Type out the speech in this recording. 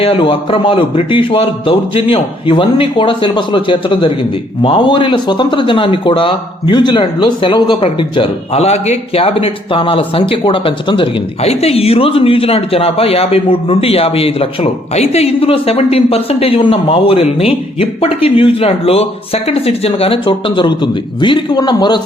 అక్రమాలు, బ్రిటిష్ వారు దౌర్జన్యం ఇవన్నీ కూడా సిలబస్ లో చేర్చడం జరిగింది. మావోరీల స్వతంత్ర దినాన్ని కూడా న్యూజిలాండ్ లో సెలవుగా ప్రకటించారు. అలాగే క్యాబినెట్ స్థానాల సంఖ్య కూడా పెంచడం జరిగింది. అయితే ఈ రోజు న్యూజిలాండ్ జనాభా 53 నుండి 55 లక్షలు. అయితే ఇందులో 17% ఉన్న మావోరీల్ని ఇప్పటికీ న్యూజిలాండ్ లో సెకండ్ సిటిజన్ గానే చూడటం జరుగుతుంది. వీరికి ఉన్న మరో